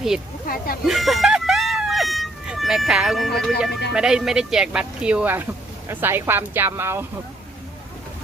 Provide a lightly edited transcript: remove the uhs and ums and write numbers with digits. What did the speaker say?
ผิด ลูกค้าจำ แม่ค้าไม่รู้จะไม่ได้แจกบัตรคิวอ่ะอาศัยความจำเอา